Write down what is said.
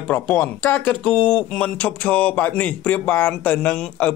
ប្រព័ន្ធ។ ការគិតគូរមិនឈប់ឈរបែបនេះប្រៀបបានទៅនឹងឪ